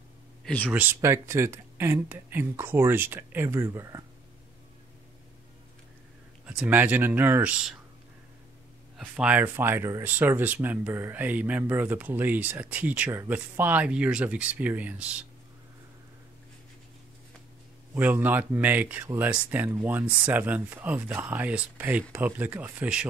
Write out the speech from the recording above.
is respected and encouraged everywhere. Let's imagine a nurse, a firefighter, a service member, a member of the police, a teacher with 5 years of experience will not make less than 1/7 of the highest paid public official.